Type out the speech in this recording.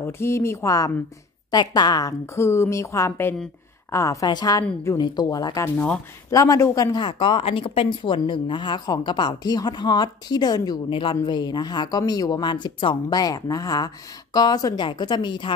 ที่มีความแตกต่างคือมีความเป็นแฟชั่นอยู่ในตัวแล้วกันเนาะเรามาดูกันค่ะ ก็อันนี้ก็เป็นส่วนหนึ่งนะคะ ของกระเป๋าที่ฮอตฮอตที่เดินอยู่ในรันเวย์นะคะ ก็มีอยู่ประมาณ 12 แบบนะคะ ก็ส่วนใหญ่ก็จะมีทั้ง